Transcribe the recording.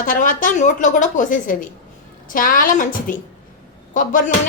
తర్వాత నోట్లో కూడా పోసేసేది. చాలా మంచిది కొబ్బరి నూనె.